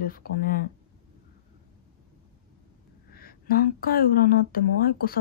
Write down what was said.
ですかね。何回占っても愛子さ。